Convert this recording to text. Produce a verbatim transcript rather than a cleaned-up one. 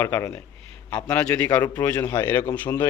কারণে। আপনারা যদি কারোর প্রয়োজন হয় এরকম সুন্দর।